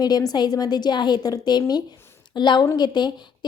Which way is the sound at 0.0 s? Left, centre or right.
Left.